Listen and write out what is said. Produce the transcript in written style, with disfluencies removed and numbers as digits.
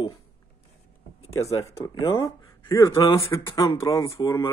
Mik ezek? Ja, hirtelen azt hittem Transformer.